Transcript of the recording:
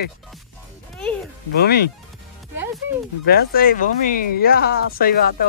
भूमि वैसे ही भूमि, यह सही बात है।